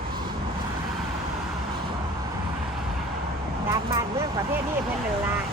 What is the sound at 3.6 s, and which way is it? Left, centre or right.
Speech, centre.